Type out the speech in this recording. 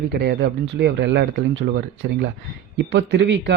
கிடையாது அப்படின்னு சொல்லி அவர் எல்லா இடத்துலையும் சொல்லுவார். சரிங்களா? இப்போ திருவிக்கா.